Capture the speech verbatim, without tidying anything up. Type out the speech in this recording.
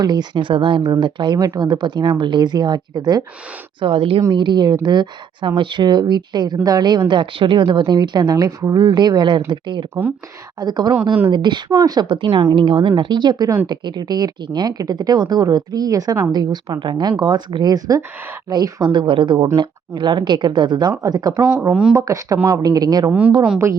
லேசினஸாக தான் இருந்தது. இந்த கிளைமேட் வந்து பார்த்திங்கன்னா நம்ம லேசியாக ஆக்கிடுது. ஸோ அதுலேயும் மீறி எழுந்து சமைச்சு வீட்டில் இருந்தாலே வந்து ஆக்சுவலி வந்து பார்த்திங்கன்னா வீட்டில் இருந்தாங்களே ஃபுல் டே வேலை இருந்துக்கிட்டே இருக்கும். அதுக்கப்புறம் வந்து இந்த டிஷ் வாஷை பற்றி நாங்கள் நீங்கள் வந்து நிறைய பேர் வந்துட்டு கேட்டுக்கிட்டே இருக்கீங்க. கிட்டத்தட்ட வந்து ஒரு த்ரீ இயர்ஸாக நான் வந்து யூஸ் பண்ணுறேங்க. God's grace life வந்து வருது ஒன்று, எல்லோரும் கேட்குறது அதுதான். அதுக்கப்புறம் ரொம்ப கஷ்டமாக அப்படிங்கிறீங்க. ரொம்ப ரொம்ப.